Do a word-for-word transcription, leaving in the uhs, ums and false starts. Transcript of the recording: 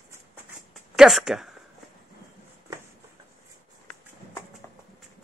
Casca.